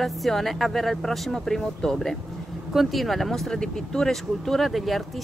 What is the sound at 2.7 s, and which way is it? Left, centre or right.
Speech, centre.